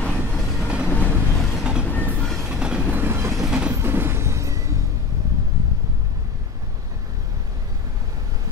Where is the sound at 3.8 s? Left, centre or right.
Right.